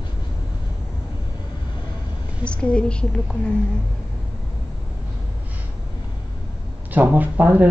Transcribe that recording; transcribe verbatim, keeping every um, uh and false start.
Tienes que dirigirlo con amor. Somos padres.